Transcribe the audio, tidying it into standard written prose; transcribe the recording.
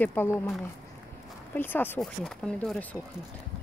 Все поломанные. Пыльца сохнет, помидоры сохнут.